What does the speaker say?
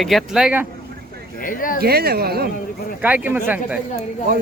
घेतलाय का? काय किंमत सांगताय?